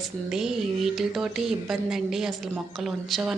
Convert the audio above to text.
వీటితోటి ఇబ్బంది అండి, అసలు మొక్కలు ఉంచవు.